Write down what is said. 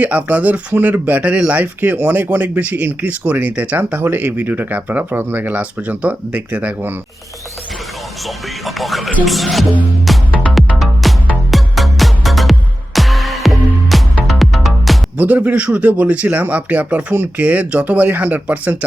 আপনাদের ফোনের ব্যাটারি লাইফকে অনেক অনেক বেশি ইনক্রিজ করে নিতে চান, তাহলে এই ভিডিওটাকে আপনারা প্রথম থেকে লাস্ট পর্যন্ত দেখতে থাকুন। Zombie Apocalypse. বন্ধুরা, ভিডিও শুরুতে বলেছিলাম আপনি আপনার ফোনকে যতবারই 100%